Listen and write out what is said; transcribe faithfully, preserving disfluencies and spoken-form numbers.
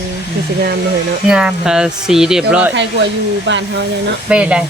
คือสิงามเลยเนาะ งาม ทาสีเรียบร้อย แต่ว่าใครกลัวอยู่บ้านเฮาเนี่ยเนาะ เป็นได